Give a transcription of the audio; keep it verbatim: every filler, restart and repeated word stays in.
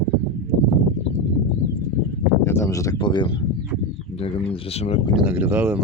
Ja tam, że tak powiem, w zeszłym roku nie nagrywałem.